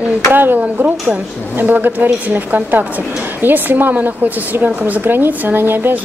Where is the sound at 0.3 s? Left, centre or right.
Right.